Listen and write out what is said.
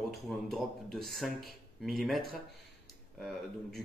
On retrouve un drop de 5 mm, donc du